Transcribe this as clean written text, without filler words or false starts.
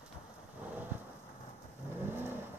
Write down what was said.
(no speech)